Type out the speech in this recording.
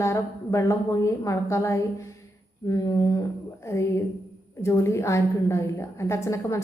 വെള്ളം പൊങ്ങി മഴക്കാലമായി, ഈ ജോലി ആർക്കും ഉണ്ടാവില്ല. എന്റെ അച്ഛനൊക്കെ.